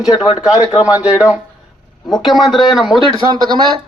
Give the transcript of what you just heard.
కార్యక్రమాన్ని చేయడం, ముఖ్యమంత్రి అయిన మొదటి సంతకమే.